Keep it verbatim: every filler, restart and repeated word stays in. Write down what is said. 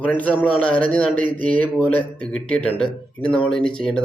Friends, നമ്മൾ അവിടെ അരഞ്ഞ് കണ്ട് ഇതേപോലെ കിട്ടിയിട്ടുണ്ട്. ഇനി നമ്മളിനി ചെയ്യേണ്ടത്.